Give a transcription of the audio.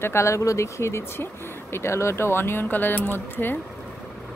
এটা কালারগুলো দেখিয়ে দিচ্ছি। এটা হলো একটা অনিয়ন কালারের মধ্যে।